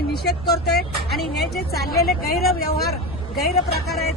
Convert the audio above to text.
निषेध करतोय आणि हे जे चाललेले गैरव्यवहार, गैरप्रकार आहेत.